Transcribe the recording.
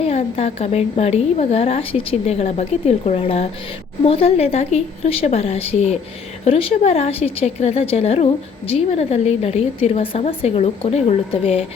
ಅಂತ ಕಮೆಂಟ್ ಮಾಡಿ. ಇವಾಗ ರಾಶಿ ಚಿಹ್ನೆಗಳ ಬಗ್ಗೆ ತಿಳ್ಕೊಳ್ಳೋಣ. ಮೊದಲನೇದಾಗಿ ವೃಷಭ ರಾಶಿ. ವೃಷಭ ರಾಶಿ ಚಕ್ರದ ಜನರು ಜೀವನದಲ್ಲಿ ನಡೆಯುತ್ತಿರುವ ಸಮಸ್ಯೆಗಳು ಕೊನೆಗೊಳ್ಳುತ್ತವೆ.